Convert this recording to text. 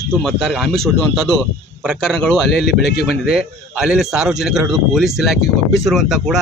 ಮತದಾರರಿಗೆ ಆಮಿಷ ಒಡ್ಡುವಂಥದ್ದು ಪ್ರಕರಣಗಳು ಅಲ್ಲಲ್ಲಿ ಬೆಳಕಿಗೆ ಬಂದಿದೆ. ಅಲ್ಲಲ್ಲಿ ಸಾರ್ವಜನಿಕರು ಹಿಡಿದು ಪೊಲೀಸ್ ಇಲಾಖೆಗೆ ಒಪ್ಪಿಸಿರುವಂಥ ಕೂಡ.